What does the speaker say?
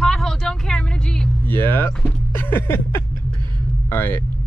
Pothole, don't care, I'm in a Jeep. Yep. All right.